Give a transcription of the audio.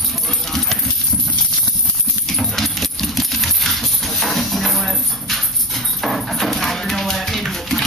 Oh, those on. Okay, you know what? You know what? Maybe we'll find.